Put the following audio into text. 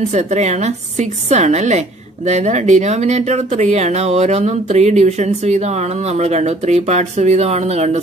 എത്രയാണ്? 6 ആണ് അല്ലേ? അതായത് ഡിനോമിനേറ്റർ 3 ആണ്. ഓരോന്നും 3 ഡിവിഷൻസ് വീതമാണെന്ന് നമ്മൾ കണ്ടു, 3 പാർട്സ് വീതമാണെന്ന് കണ്ടു.